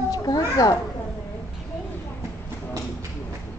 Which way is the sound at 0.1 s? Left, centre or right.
Left.